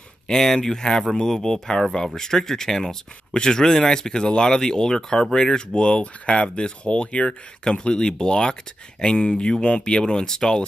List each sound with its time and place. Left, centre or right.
0.3 s speech: centre